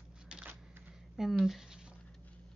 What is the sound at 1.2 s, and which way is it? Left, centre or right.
Speech, centre.